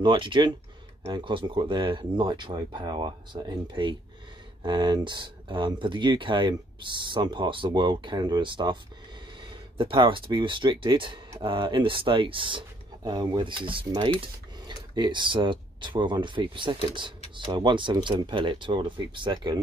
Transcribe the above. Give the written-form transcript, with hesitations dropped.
Nitrogen, and Crosman call it their Nitro Power, so NP. And for the UK and some parts of the world, Canada and stuff, the power has to be restricted. In the States, where this is made, it's 1200 feet per second. So 177 pellet, 1200 feet per second.